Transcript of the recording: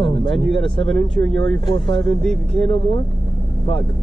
Man, you got a 7-incher and you're already 4 or 5 in deep. You can't no more? Fuck.